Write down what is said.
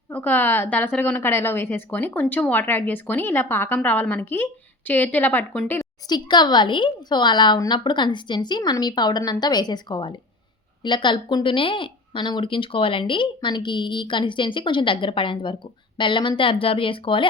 ఒక దళసరిగా ఉన్న కడాయిలో వేసేసుకొని కొంచెం వాటర్ యాడ్ చేసుకొని ఇలా పాకం రావాలి మనకి. చేతితో ఇలా పట్టుకుంటే స్టిక్ అవ్వాలి. సో అలా ఉన్నప్పుడు కన్సిస్టెన్సీ మనం ఈ పౌడర్ని అంతా వేసేసుకోవాలి. ఇలా కలుపుకుంటూనే మనం ఉడికించుకోవాలండి. మనకి ఈ కన్సిస్టెన్సీ కొంచెం దగ్గర పడేంత వరకు బెల్లం అంతా అబ్జర్వ్ చేసుకోవాలి.